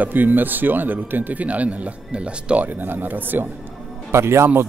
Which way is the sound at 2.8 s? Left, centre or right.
Right.